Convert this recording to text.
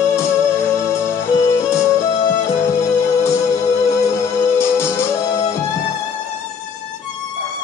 (no speech)